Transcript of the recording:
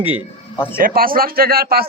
এই 5 লাখ টাকার 5।